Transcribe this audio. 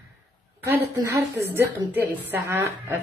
قالت نهار التصديق نتاعي الساعة.